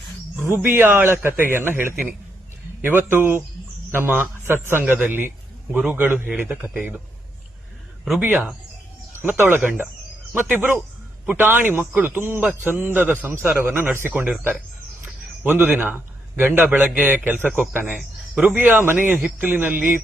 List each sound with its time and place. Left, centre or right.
0.4 s a man's voice: right
3.1 s a man's voice: right
4.8 s a man's voice: right
8.2 s a man's voice: right
15.0 s a sound: right
15.7 s a man's voice: right
16.8 s a man's voice: centre
17.1 s a man's voice: right